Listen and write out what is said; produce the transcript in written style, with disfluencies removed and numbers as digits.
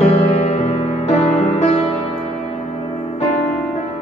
(no speech)